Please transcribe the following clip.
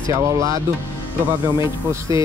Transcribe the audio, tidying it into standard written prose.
Ao lado, provavelmente você